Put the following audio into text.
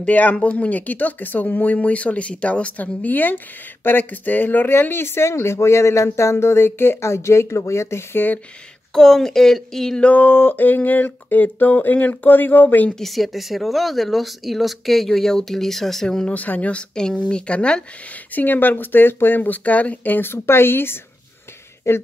De ambos muñequitos, que son muy muy solicitados también, para que ustedes lo realicen. Les voy adelantando de que a Jake lo voy a tejer con el hilo en el código 2702 de los hilos que yo ya utilizo hace unos años en mi canal. Sin embargo, ustedes pueden buscar en su país el